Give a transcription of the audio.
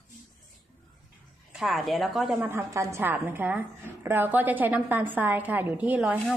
ค่ะเดี๋ยวเราก็จะมาทำการฉาบนะคะเราก็จะใช้น้ำตาลทรายค่ะอยู่ที่